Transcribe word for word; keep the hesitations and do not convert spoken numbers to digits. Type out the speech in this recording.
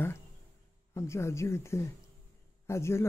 आमची आजी होती. आजीला.